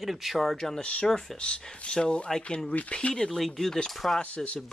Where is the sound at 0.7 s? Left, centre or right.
Left.